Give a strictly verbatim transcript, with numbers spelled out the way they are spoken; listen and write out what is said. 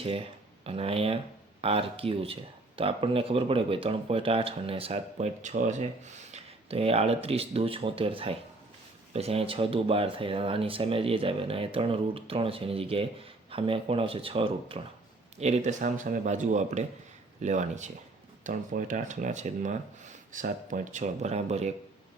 છે અને અહીંયા આર ક્યુ છે. તો આપણને ખબર પડે કે ત્રણ પોઈન્ટ આઠ અને સાત પોઈન્ટ છ છે, તો એ આડત્રીસ દુ છોતેર થાય. પછી અહીંયા છ દુ બાર થાય, આની સામે એ જ આવે અને અહીંયા ત્રણ રૂટ ત્રણ છે, એની જગ્યાએ સામે કોણ આવશે? છ રૂટ ત્રણ. એ રીતે સામ સામે બાજુઓ આપણે લેવાની છે. ત્રણ પોઈન્ટ આઠના છેદમાં સાત પોઈન્ટ છ બરાબર એક.